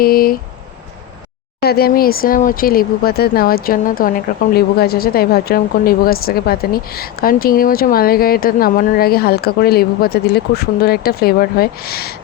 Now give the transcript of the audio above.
ছাদে আমি এসেছিলাম হচ্ছে লেবু পাতা নেওয়ার জন্য। তো অনেক রকম লেবু গাছ আছে, তাই ভাবছিলাম কোন লেবু গাছ থেকে পাতা নিই, কারণ চিংড়ি মাছের মালাইকারিটা নামানোর আগে হালকা করে লেবু পাতা দিলে খুব সুন্দর একটা ফ্লেভার হয়।